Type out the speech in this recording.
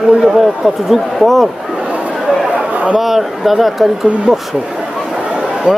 কত যুগ পর আমার দাদা কারি করিম বক্স।